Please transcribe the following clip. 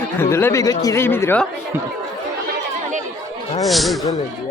જલેબી ગચી રહી મિત્રો. હા, રહી જલેબી.